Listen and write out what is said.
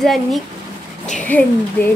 に剣で。